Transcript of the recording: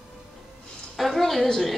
It really isn't.